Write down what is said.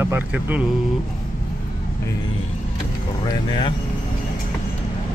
Parkir dulu. Nih, keren ya.